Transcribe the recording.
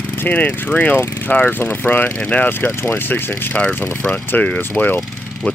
10-inch rim tires on the front, and now it's got 26-inch tires on the front too as well with